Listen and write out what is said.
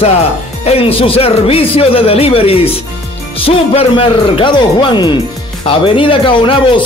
En su servicio de deliveries, Supermercado Juan, Avenida Caonabo.